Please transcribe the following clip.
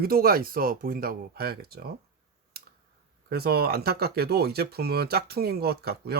의도가 있어 보인다고 봐야겠죠. 그래서 안타깝게도 이 제품은 짝퉁인 것 같고요.